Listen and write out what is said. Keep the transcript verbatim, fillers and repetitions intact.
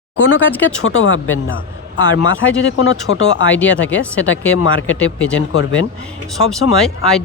কোনো কাজকে ছোট ভাববেন না, আর মাথায় যদি কোনো ছোট আইডিয়া থাকে সেটাকে মার্কেটে প্রেজেন্ট করবেন। সবসময়।